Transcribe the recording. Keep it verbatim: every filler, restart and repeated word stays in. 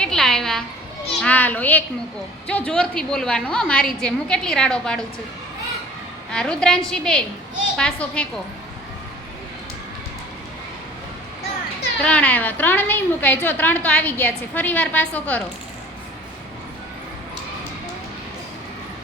કેટલા આવ્યા? હાલો, એક મૂકો. જો, જોરથી બોલવાનું હો, મારી જેમ. હું કેટલી રાડો પાડું છું. હા, રુદ્રાંશી બેન, પાસો ફેંકો. ત્રણ આવ્યા. ત્રણ નહીં મુકાય. જો, ત્રણ તો આવી ગયા છે. ફરી વાર પાસો કરો.